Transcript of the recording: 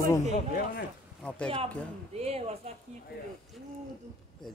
Olha o pé de cana. Deu, as vaquinhas comeu tudo.